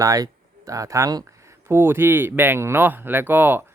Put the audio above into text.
ลายๆทั้งผู้ที่แบ่งเนาะแล้วก็